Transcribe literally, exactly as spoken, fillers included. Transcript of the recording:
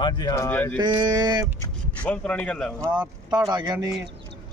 ہاں جی ہاں۔ تے بہت پرانی گل ہے۔ ہاں، دھاڑا گیانی۔